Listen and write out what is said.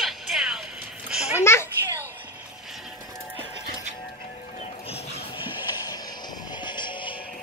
Ako na.